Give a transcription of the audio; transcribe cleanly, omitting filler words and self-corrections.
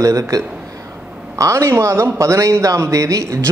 இருக்குது. ஆனி மாதம் 15ஆம் தேதி.